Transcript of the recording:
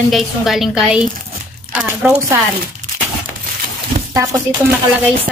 Guys, yung galing kay grocery. Tapos itong nakalagay sa